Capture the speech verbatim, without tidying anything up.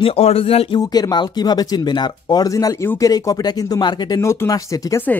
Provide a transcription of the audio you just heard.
আপনি অরিজিনাল ইউকের মাল কিভাবে চিনবেন? আর অরিজিনাল ইউকের এই কপিটা কিন্তু মার্কেটে নতুন আসছে, ঠিক আছে?